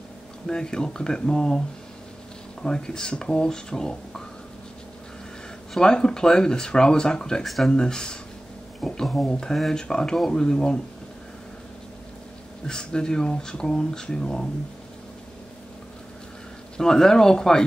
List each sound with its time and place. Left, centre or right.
0.5 s speech: centre
2.6 s speech: centre
5.8 s speech: centre
7.4 s speech: centre
7.7 s speech: centre
12.6 s speech: centre
16.7 s speech: centre